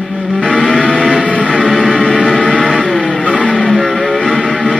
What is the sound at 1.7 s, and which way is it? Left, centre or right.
Music, centre.